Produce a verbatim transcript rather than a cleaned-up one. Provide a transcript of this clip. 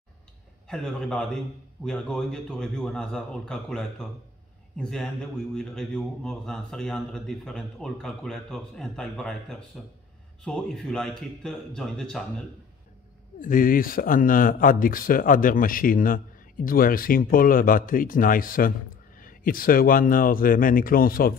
Hello everybody, we are going to review another old calculator. In the end we will review more than three hundred different old calculators and typewriters. So if you like it, join the channel. This is an uh, Addix adder machine. It's very simple, but it's nice. It's uh, one of the many clones of